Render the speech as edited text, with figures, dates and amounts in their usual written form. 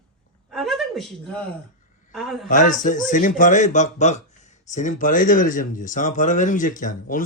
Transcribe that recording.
Anladın mı şimdi? Ha. Hayır, senin parayı bak bak. Senin parayı da vereceğim diyor. Sana para vermeyecek yani. Onu.